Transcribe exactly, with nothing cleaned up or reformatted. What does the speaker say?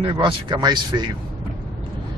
O negócio fica mais feio.